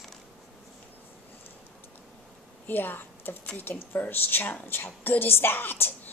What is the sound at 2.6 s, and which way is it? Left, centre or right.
A woman's voice, left.